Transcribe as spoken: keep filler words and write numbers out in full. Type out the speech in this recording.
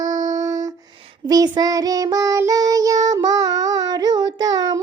విసరే మలయ మారుతము.